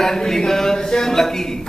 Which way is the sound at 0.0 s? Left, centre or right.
Centre.